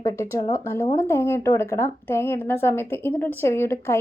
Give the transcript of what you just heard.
പെട്ടിട്ടുള്ളൂ. നല്ലോണം തേങ്ങ ഇട്ട് കൊടുക്കണം. തേങ്ങ ഇടുന്ന സമയത്ത് ഇതിനൊരു ചെറിയൊരു കൈ.